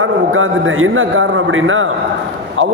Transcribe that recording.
உட்கார்ந்துட்டேன். என்ன காரணம் அப்படின்னா,